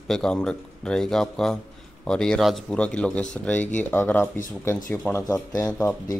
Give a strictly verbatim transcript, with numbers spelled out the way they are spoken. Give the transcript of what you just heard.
पे काम रहेगा आपका और ये राजपुरा की लोकेशन रहेगी। अगर आप इस वैकेंसी को पाना चाहते हैं तो आप दी।